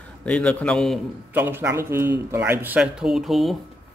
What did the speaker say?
នេះនៅក្នុងចុងឆ្នាំនេះគឺតម្លៃពិសេសធូធូ។